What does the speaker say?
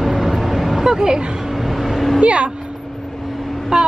Okay, yeah.